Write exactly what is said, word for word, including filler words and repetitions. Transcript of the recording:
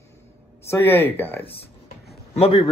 So yeah, you guys, I'm gonna be